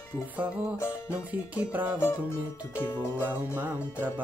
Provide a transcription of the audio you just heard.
Por favor, não fique bravo, prometo que vou arrumar um trabalho.